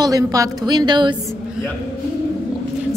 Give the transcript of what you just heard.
Impact windows. Yep.